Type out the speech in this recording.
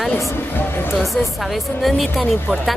Entonces a veces no es ni tan importante.